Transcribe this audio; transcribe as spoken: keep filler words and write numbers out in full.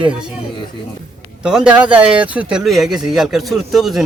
তখন দেখা যায় সুতে লইয়া গেছে, কালকের সুর তো বুঝেন।